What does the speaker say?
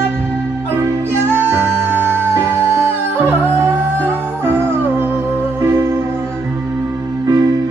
On you.